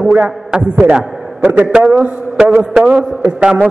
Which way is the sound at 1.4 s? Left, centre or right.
Right.